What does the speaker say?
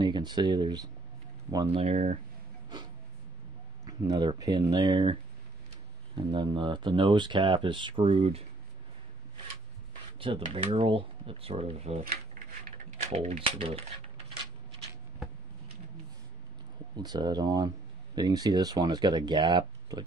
You can see there's one there, another pin there, and then the nose cap is screwed to the barrel that sort of holds that on. But you can see this one has got a gap, like